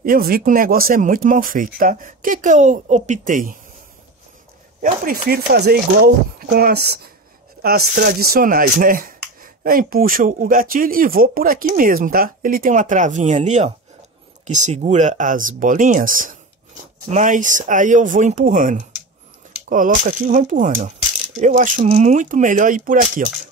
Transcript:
Eu vi que o negócio é muito mal feito, tá? O que que eu optei? Eu prefiro fazer igual com as tradicionais, né? Eu empuxo o gatilho e vou por aqui mesmo, tá? Ele tem uma travinha ali, ó, que segura as bolinhas. Mas aí eu vou empurrando. Coloco aqui e vou empurrando, ó. Eu acho muito melhor ir por aqui, ó.